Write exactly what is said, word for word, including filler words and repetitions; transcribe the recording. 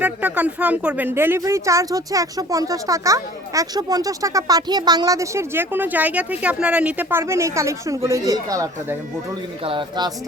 অর্ডারটা কনফার্ম করবেন। Delivery charge হচ্ছে একশো পঞ্চাশ টাকা। একশো পঞ্চাশ টাকা পাঠিয়ে বাংলাদেশের যে কোনো জায়গা থেকে আপনারা নিতে পারবেন এই কালেকশনগুলো। এই যে এই কালারটা দেখেন, bottle green colour, কাজটা।